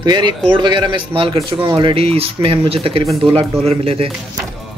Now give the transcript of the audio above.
तो यार ये कोड वगैरह मैं इस्तेमाल कर चुका हूँ ऑलरेडी, इसमें मुझे तकरीबन 2 लाख डॉलर मिले थे।